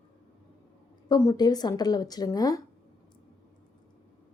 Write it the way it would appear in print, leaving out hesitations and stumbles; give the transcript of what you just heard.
இப்போ முட்டையை சென்டரில் வச்சுடுங்க.